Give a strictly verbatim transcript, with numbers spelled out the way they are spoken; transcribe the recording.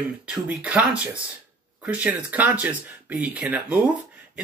To be conscious. Christian is conscious, but he cannot move.